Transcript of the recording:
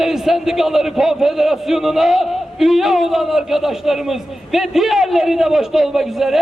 Sendikaları Konfederasyonu'na üye olan arkadaşlarımız ve diğerleri de başta olmak üzere.